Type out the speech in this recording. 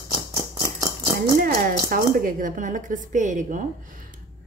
நல்ல சவுண்டு கேட்குது, அப்போ நல்லா கிறிஸ்பியாக இருக்கும்.